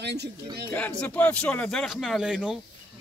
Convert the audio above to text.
כן, זה פה איפשהו על הדרך מעלינו.